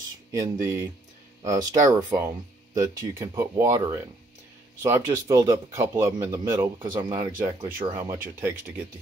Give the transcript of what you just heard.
In the styrofoam that you can put water in. So I've just filled up a couple of them in the middle because I'm not exactly sure how much it takes to get the